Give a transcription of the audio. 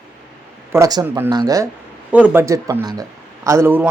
Production பண்ணாங்க, ஒரு budget பண்ணாங்க. அதில் உருவான.